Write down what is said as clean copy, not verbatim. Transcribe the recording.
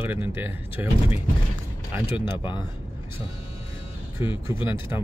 그랬는데 저 형님이 안 줬나 봐. 그래서 그분한테도.